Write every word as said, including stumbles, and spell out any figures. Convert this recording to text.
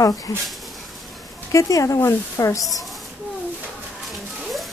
Okay. Get the other one first.